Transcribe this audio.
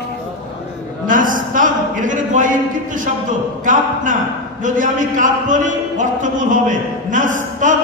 নাস্তাগ, এখানে গয়িন কিন্তু শব্দ, কাপ না। যদি আমি কাপ বলি অর্থ ভুল হবে। নাস্তাগ।